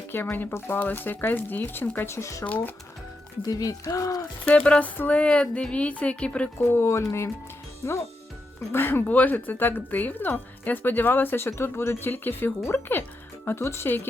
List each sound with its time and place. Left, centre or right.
0.1 s speech: left
2.0 s speech: left
2.4 s a woman's voice: left
3.5 s speech: left
4.5 s a woman's voice: left
6.6 s speech: left
8.7 s speech: left
9.0 s speech: left